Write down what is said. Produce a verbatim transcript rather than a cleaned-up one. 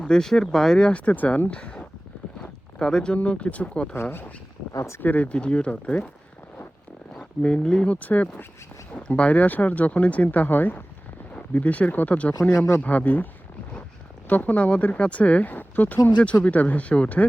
দেশের বাইরে আসতে চান তাদের জন্য কিছু কথা আজকের এই ভিডিওটাতে। মেইনলি হচ্ছে বাইরে আসার যখনই চিন্তা হয়, বিদেশের কথা যখনই আমরা ভাবি, তখন আমাদের কাছে প্রথম যে ছবিটা ভেসে ওঠে।